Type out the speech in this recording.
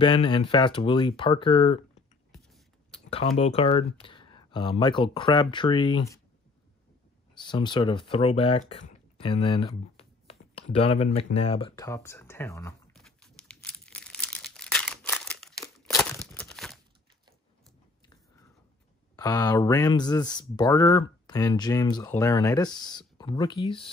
Ben and Fast Willie Parker combo card. Michael Crabtree, some sort of throwback. And then Donovan McNabb, Topps Town. Ramses Barter and James Laurinaitis, rookies.